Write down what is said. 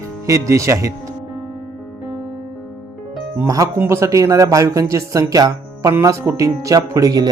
हे देश आहेत. महाकुंभसाठी येणाऱ्या भाविकांची संख्या 50 कोटींच्या पुढे गेली.